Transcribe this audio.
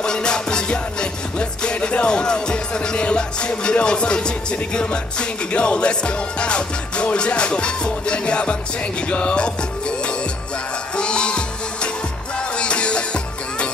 나쁘지 않네. Let's get it on. 계산은 내일 아침으로 서로 지치니 그만 챙기고. Let's go out. 놀자고 폰이랑 가방 챙기고.